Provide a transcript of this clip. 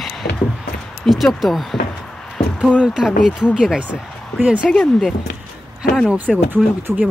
이쪽도 돌탑이 두 개가 있어요. 그전 세 개였는데 하나는 없애고 두 개만.